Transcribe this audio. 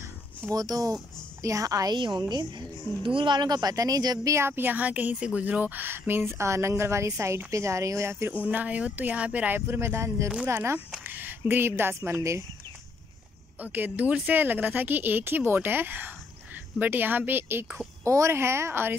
वो तो यहाँ आए ही होंगे, दूर वालों का पता नहीं। जब भी आप यहाँ कहीं से गुजरो, मीन्स नंगल वाली साइड पे जा रहे हो या फिर ऊना आए हो, तो यहाँ पे रायपुर मैदान ज़रूर आना, गरीबदास मंदिर। ओके, दूर से लग रहा था कि एक ही बोट है, बट यहाँ पे एक और है और।